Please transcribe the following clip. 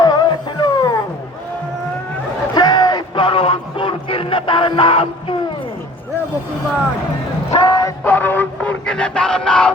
হয়েছিল। সেই তরুণ তুর্কির নেতার নাম কি? সেই তরুণ তুর্কি নেতার নাম।